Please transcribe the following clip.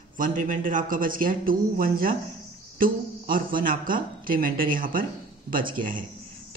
1 reminder आपका बच गया है, 2 1 जा 2 और 1 आपका रिमाइंडर यहाँ पर बच गया है।